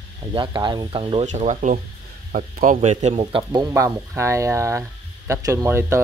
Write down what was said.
Giá cả em cũng cân đối cho các bác luôn. Và có về thêm một cặp 4312 Castrol Monitor.